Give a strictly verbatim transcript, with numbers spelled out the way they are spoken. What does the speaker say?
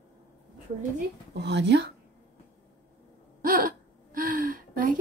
졸리지? 어, 아니야? 나.